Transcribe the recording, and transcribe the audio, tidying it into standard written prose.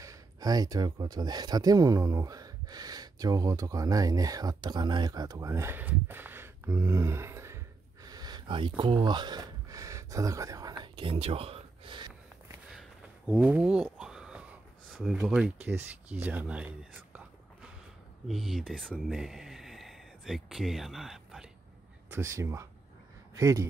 はい、ということで、建物の情報とかはないね。あったかないかとかね。あ、遺構は定かではない。現状。おお、すごい景色じゃないですか。いいですね。絶景やな、やっぱり。対馬。フェリー。